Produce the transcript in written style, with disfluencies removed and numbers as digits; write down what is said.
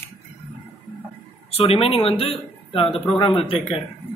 So remaining வந்து the program will take care.